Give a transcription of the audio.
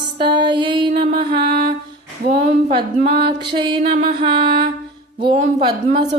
హస్తాయై నమః. ఓం పద్మాక్షై నమః. ఓం పద్మసు.